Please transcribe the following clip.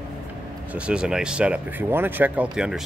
So this is a nice setup. If you want to check out the